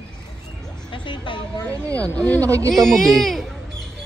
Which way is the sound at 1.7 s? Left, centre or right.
Centre.